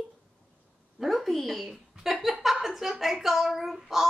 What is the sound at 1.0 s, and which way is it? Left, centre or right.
A woman's voice, centre.